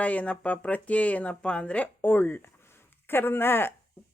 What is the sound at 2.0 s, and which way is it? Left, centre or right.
Speech, left.